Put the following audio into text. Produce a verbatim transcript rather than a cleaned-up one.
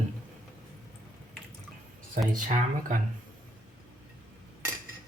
ใส่ชามไว้ก่อน